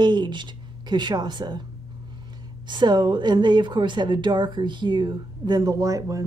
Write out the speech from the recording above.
Aged cachaça. So, and they of course have a darker hue than the light one.